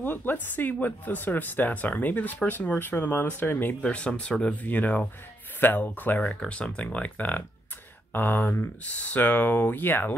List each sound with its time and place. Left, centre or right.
0.0 s speech: left
3.8 s speech: centre
6.2 s speech: centre